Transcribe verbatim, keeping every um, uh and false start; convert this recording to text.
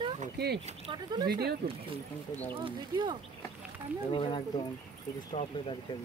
কি ভিডিও তো? ভিডিও। এভাবে একদম শুধু স্টপ হয়ে দাঁড়িয়ে।